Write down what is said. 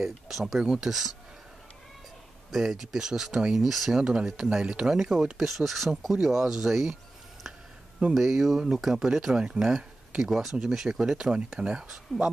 São perguntas de pessoas que estão iniciando na eletrônica ou de pessoas que são curiosos aí no meio, no campo eletrônico, né? Que gostam de mexer com eletrônica, né?